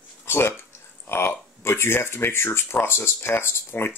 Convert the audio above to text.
clip, but you have to make sure it's processed past the point.